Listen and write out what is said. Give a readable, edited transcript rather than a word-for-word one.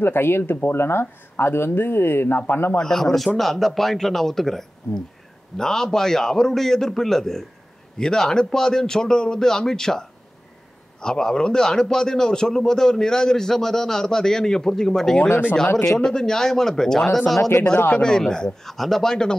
கையெழுத்து போடலன்னா அது வந்து நான் பண்ண மாட்டேன்னு அவர் சொன்ன அந்த பாயிண்ட்ல நான் ஒத்துக்கிறேன். நான் அவருடைய எதிர்ப்பு இல்லை அது. இதை அனுப்பாதேன்னு சொல்றவர் வந்து அமித்ஷா. அவர் வந்து அனுப்பாதேன்னு அவர் சொல்லும் போது அவர் நிராகரிச்ச மாதிரி தானே அர்த்தம். அதை ஏன் நீங்க புரிஞ்சுக்க மாட்டேங்கிறீங்க? அவர் சொன்னது நியாயமான பேச்சு, அதை நான் வந்து மறுக்கவே இல்லை. அந்த பாயிண்ட்டை நான்.